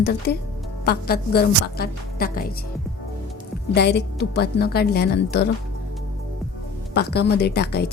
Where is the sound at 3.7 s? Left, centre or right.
Left.